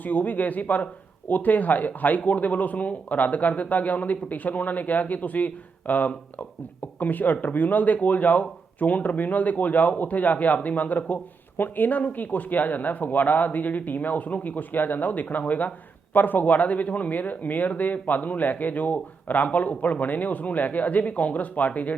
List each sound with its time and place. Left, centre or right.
0.0 s a man's voice: left